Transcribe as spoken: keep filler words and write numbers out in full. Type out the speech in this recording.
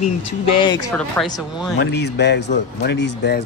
Two bags for the price of one. One of these bags, look, one of these bags.